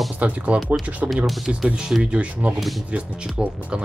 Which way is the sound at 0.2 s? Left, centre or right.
Right.